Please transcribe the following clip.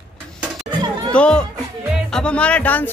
तो अब हमारा डांस।